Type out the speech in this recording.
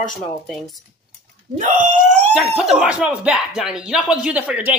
Marshmallow things. No! Donnie, put the marshmallows back, Donnie. You're not supposed to use that for your dang.